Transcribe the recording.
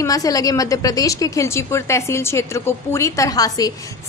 सीमा से लगे मध्य प्रदेश के खिलचीपुर तहसील क्षेत्र को पूरी तरह से